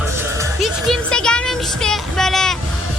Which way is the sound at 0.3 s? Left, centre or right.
Centre.